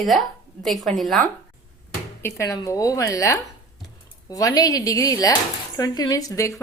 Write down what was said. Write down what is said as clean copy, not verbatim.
இதை பேக் பண்ணிடலாம். இப்போ நம்ம ஓவனில் 180 டிகிரியில் 20 மினிட்ஸ் பேக்.